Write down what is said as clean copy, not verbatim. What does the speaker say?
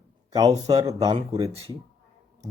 কাউসার দান করেছি।